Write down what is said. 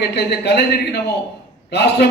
ఎట్లయితే కళ తిరిగినామో రాష్ట్రం.